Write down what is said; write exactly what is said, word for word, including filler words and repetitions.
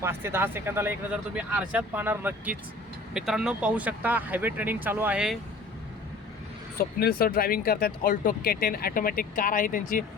पाच ते दहा सेकंदाला एक नजर तुम्ही आरशात पाहणार नक्कीच. मित्रांनो, पाहू शकता, हायवे ट्रेनिंग चालू आहे. स्वप्नील सर ड्रायव्हिंग करतायत. ऑल्टो के ten automatic car आहे त्यांची.